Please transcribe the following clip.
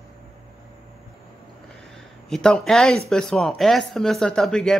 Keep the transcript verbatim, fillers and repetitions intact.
Então é isso, pessoal. Essa é a minha top.